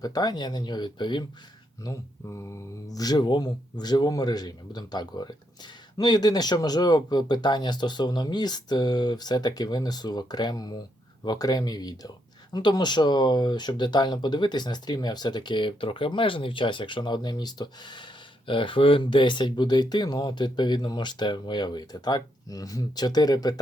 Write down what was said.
Питання, я на нього відповім, ну, в живому режимі, будемо так говорити. Ну, єдине, що можливо, питання стосовно міст все-таки винесу в окремі відео. Ну, тому що, щоб детально подивитись, на стрімі я все-таки трохи обмежений в часі, якщо на одне місто хвилин 10 буде йти, ну, от, відповідно, можете уявити, так? Чотири питання.